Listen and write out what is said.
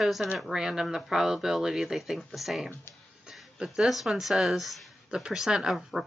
Chosen at random, the probability they think the same. But this one says the percent of